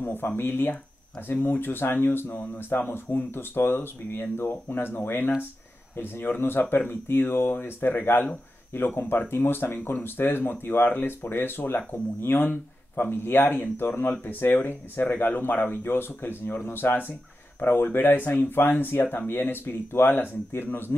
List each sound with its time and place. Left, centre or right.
0.0 s speech: left